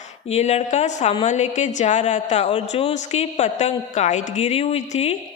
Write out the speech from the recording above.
ये लड़का सामान लेके जा रहा था और जो उसकी पतंग काइट गिरी हुई थी।